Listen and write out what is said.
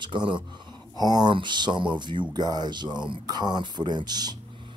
It's gonna harm some of you guys' confidence.